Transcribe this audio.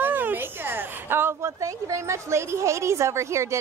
And your makeup. Oh, well, thank you very much. Lady Hades over here did.